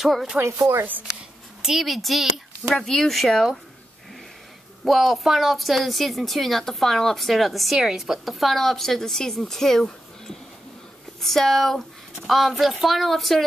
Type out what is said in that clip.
October 24th DBD review show. Well, final episode of season 2, not the final episode of the series, but the final episode of season 2. So, for the final episode